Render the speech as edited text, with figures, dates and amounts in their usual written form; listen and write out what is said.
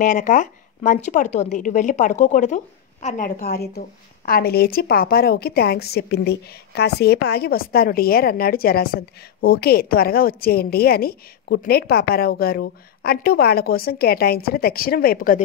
మేనక, మంచు పడుతోంది, నువ్వు వెళ్ళి పడుకోకూడదు అన్నాడు భార్యతో. ఆమె లేచి పాపారావుకి thanks చెప్పింది. కాసేపు ఆగి వస్తాను డియర్ అన్నాడు జరాసంధ్. ఓకే, త్వరగా వచ్చేయండి అని గుడ్ నైట్ పాపారావు గారు అంటూ వాళ్ళ కోసం కేటాయించిన దక్షిణం వైపు గది.